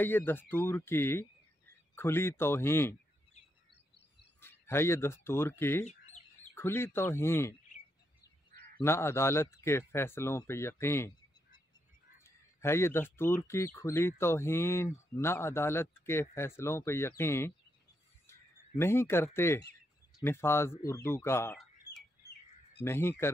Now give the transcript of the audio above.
ये दस्तूर की खुली तौहीन है, ये दस्तूर की खुली तौहीन, न अदालत के फ़ैसलों पे यकीन। है ये दस्तूर की खुली तौहीन, न अदालत के फ़ैसलों पे यकीन। नहीं करते निफाज़ उर्दू का, नहीं कर।